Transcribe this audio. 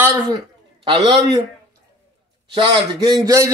Iverson, I love you. Shout out to King JJ.